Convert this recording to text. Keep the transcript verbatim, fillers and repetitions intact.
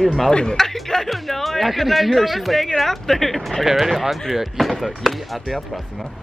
You're mouthing it. I don't know. I, I can hear. She's like saying it after. Okay, ready? On three. E, so e até a próxima.